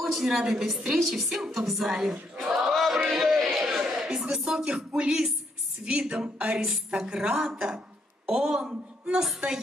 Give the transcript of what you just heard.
Очень рада этой встрече всем, кто в зале. Из высоких кулис с видом аристократа он настоящий.